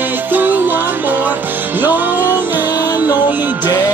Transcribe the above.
Through one more long and lonely day.